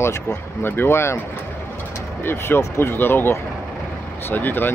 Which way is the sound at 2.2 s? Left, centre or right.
Left.